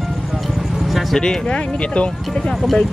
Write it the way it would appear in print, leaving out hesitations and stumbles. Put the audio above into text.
Jadi udah, ini kita cuma kebagi.